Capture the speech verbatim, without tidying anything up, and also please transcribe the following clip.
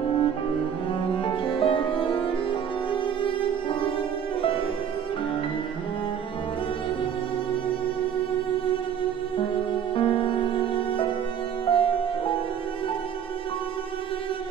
(no speech)